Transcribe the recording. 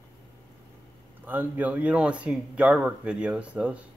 You don't want to see yard work videos. Those.